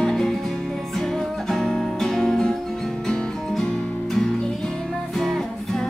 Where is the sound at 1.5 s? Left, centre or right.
Centre.